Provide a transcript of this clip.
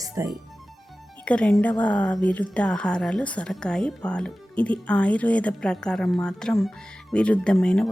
ఇక రెండవ విరుద్ధ ఆహారాలు సొరకాయ, పాలు. ఇది ఆయుర్వేద ప్రకారం మాత్రం విరుద్ధమైన.